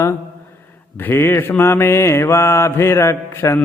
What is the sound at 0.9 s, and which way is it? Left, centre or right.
Mantra, left.